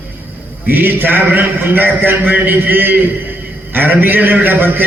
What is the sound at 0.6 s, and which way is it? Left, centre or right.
A man's voice, right.